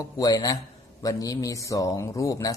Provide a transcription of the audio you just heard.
กวยนะ วันนี้มีสองรูปนะ